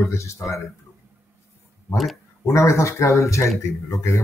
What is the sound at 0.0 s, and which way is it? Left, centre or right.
Speech, left.